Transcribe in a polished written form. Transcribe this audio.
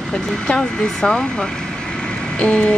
Mercredi 15 décembre et